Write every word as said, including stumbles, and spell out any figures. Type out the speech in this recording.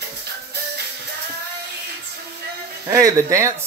Hey, the dance.